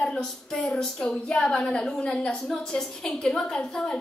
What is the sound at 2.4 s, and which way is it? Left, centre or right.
A woman's voice, centre.